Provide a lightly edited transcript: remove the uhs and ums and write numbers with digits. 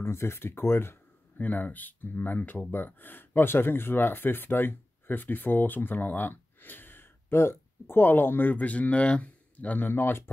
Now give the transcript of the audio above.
150 quid. You know, it's mental, but like I say, I think it was about 50, 54, something like that. But quite a lot of movies in there, and a nice.